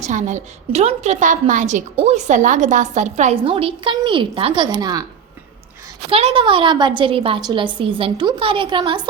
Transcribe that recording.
Channel. Drone Pratap magic, ಊಹಿಸಲಾಗದ surprise ನೋಡಿ ಕಣ್ಣೀರಿಟ್ಟ ಗಗನ. ಕಳೆದ ವಾರ ಭರ್ಜರಿ ಬ್ಯಾಚುಲರ್ ಸೀಸನ್ 2 ಕಾರ್ಯಕ್ರಮ.